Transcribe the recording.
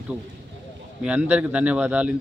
మీ అందరికీ ధన్యవాదాలు.